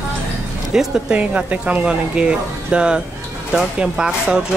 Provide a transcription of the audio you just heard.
This the thing I think I'm gonna get, the Dunkin' Boxo.